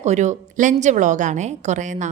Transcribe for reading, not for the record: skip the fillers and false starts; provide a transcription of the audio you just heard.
ഒരു ലഞ്ച് വ്ളോഗാണ്. കുറേ.